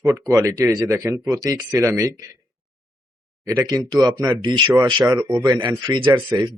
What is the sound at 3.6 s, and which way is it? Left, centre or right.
Speech, right.